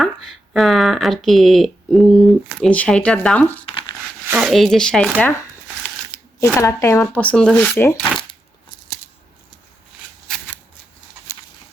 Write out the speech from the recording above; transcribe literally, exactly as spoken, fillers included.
আর কি এই শাড়িটার দাম। আর এই যে শাড়িটা, এই কালারটাই আমার পছন্দ হয়েছে।